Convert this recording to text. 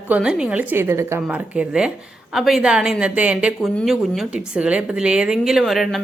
ഒന്ന് നിങ്ങൾ ചെയ്തെടുക്കാൻ മറക്കരുത്. അപ്പോൾ ഇതാണ് ഇന്നത്തെ എന്റെ കുഞ്ഞു കുഞ്ഞു ടിപ്സുകൾ. അപ്പോൾ ഇതിലേതെങ്കിലും ഒരെണ്ണം